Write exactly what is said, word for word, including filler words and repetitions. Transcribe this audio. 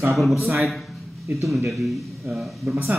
Carbon monoxide itu menjadi uh, bermasalah.